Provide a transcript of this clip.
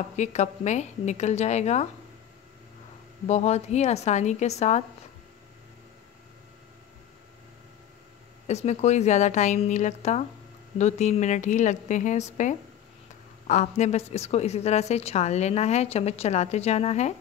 आपके कप में निकल जाएगा बहुत ही आसानी के साथ। इसमें कोई ज़्यादा टाइम नहीं लगता, 2-3 मिनट ही लगते हैं इस पर। आपने बस इसको इसी तरह से छान लेना है, चम्मच चलाते जाना है।